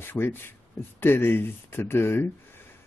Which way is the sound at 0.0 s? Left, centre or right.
Left.